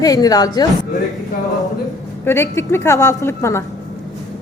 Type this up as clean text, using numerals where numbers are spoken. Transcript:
Peynir alacağız. Börekli kahvaltılık. Böreklik mi kahvaltılık bana?